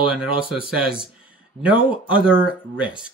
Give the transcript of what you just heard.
And it also says no other risk.